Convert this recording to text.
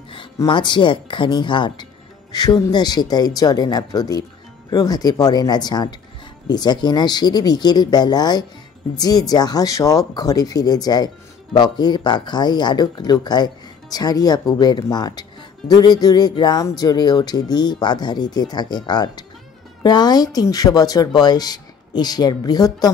মাঝে একখানি হাট। সন্ধ্যা সেতায় জ্বলে না প্রদীপ, প্রভাতে পড়ে না ঝাঁট। বেচা কেনা সেরে বিকেল বেলায় যে যাহা সব ঘরে ফিরে যায়। বকের পাখায় আলোক লুকায় ছাড়িয়া পুবের মাঠ। দূরে দূরে গ্রাম জ্বলে ওঠে দ্বীপ, আধারিতে থাকে হাট। প্রায় 300 বছর বয়স, এশিয়ার বৃহত্তম।